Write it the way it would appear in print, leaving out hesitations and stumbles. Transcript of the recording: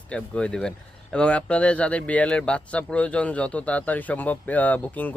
Subscribe করে দেবেন। এবং আপনাদের যাদের বিড়ালের বাচ্চা প্রয়োজন, যত তাড়াতাড়ি সম্ভব বুকিং।